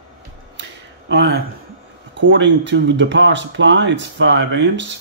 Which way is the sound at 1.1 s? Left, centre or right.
Right.